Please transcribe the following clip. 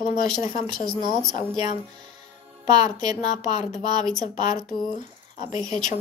Potom to ještě nechám přes noc a udělám part 1, part 2, více partů, abych hatchoval.